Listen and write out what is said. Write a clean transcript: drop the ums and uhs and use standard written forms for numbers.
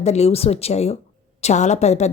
Leaves వచ్చాయో, చాలా పెద్ద పెద్ద.